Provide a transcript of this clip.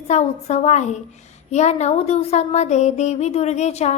उत्सव आहे. या 9 दिवसांमध्ये देवी दुर्गेच्या.